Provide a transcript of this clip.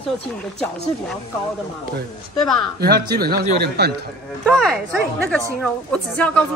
时候，其实你的脚是比较高的嘛，对，对吧？因为它基本上是有点半躺。对，所以那个形容，我只是要告诉。